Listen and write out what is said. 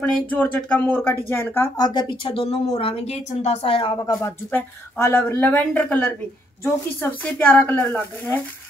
अपने जॉर्जेट का मोर का डिजाइन का आगे पीछे दोनों मोर आवेंगे, चंदा सा आवेगा बाजू पे, all over lavender colour भी, जो कि सबसे प्यारा कलर लग रहा है।